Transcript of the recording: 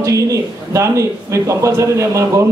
దాన్ని మీకు కంపల్సరీ మన గవర్నమెంట్.